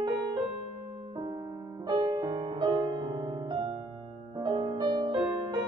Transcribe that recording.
(no speech)